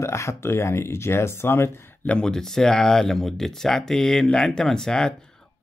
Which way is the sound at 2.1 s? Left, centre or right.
Centre.